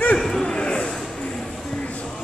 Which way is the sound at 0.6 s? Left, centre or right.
Left.